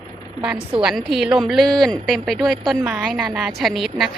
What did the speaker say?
บ้านสวนที่ร่มรื่นเต็มไปด้วยต้นไม้นานาชนิดนะคะ